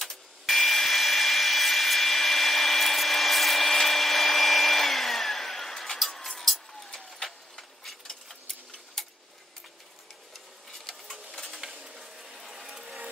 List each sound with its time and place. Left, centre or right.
0.0 s tools: centre
6.9 s vehicle: centre
10.3 s a sound: centre
12.4 s ratchet: centre
12.6 s ratchet: centre